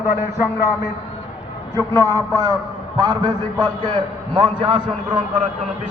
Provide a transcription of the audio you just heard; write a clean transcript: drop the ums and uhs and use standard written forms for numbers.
দলের সংগ্রামী যুগ্ম আহ্বায়ক পারভেজ ইকবালকে মঞ্চে আসন গ্রহণ করার জন্য।